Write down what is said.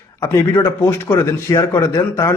আপনি এই ভিডিওটা পোস্ট করে দেন, শেয়ার করে দেন, তাহলে।